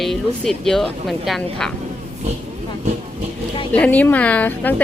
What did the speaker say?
ลูกศิษย์เยอะเหมือนกันค่ะ และนี่มาตั้งแต่